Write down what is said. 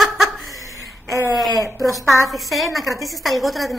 Προσπάθησε να κρατήσεις τα λιγότερα.